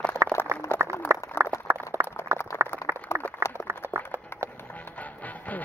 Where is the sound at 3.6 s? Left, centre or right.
Right.